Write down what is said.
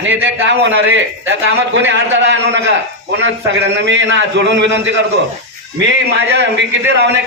आणि ते काम होणार आहे, त्या कामात कोणी अडथळा आणू नका. कोणा सगळ्यांना मी ना हात जोडून विनंती करतो. मी किती रावणे.